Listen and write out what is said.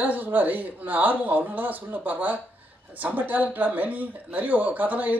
சொல்கிறாரு, உன்னை ஆர்வம் அவ்வளோ நல்லா தான் சொல்ல பாடுறா, செம்ம டேலண்டா மேனி, நிறைய கதெல்லாம்.